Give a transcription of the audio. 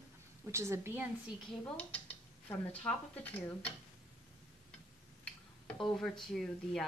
which is a BNC cable from the top of the tube over to the